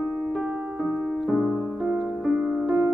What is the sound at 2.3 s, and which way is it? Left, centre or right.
Music, centre.